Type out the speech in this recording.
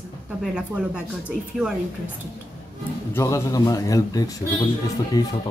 तपाईँहरूलाई फलो ब्याक गर्छ if you are interested. जग्गा जग्गामा हेल्प डेस्कहरू पनि त्यस्तो केही छ?